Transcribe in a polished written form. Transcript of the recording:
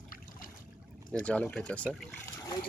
জাল উঠাইতেছে।